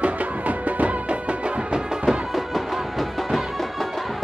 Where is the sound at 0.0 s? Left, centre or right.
Right.